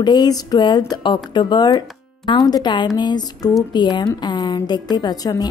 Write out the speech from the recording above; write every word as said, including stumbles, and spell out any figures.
Today is twelfth October. Now the time is two P M and দেখতেই পাচ্ছ আমি।